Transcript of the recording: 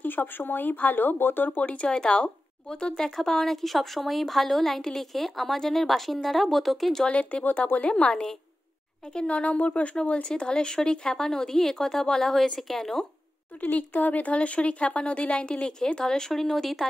কি সবসময়ই ভালো, বোতর পরিচয় দাও। বোতর দেখা পাওয়া নাকি সবসময়ই ভালো লাইনটি লিখে আমাজনের বাসিন্দারা বোতকে জলের দেবতা বলে মানে। একের 9 নম্বর প্রশ্ন বলছে ধলেশ্বরী খ্যাপা নদী একথা বলা হয়েছে কেন? দুটি লিখতে হবে। ধলেশ্বরী খ্যাপা নদী লাইনটি লিখে ধলেশ্বরী নদী।